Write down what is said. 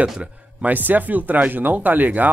Mas se a filtragem não tá legal,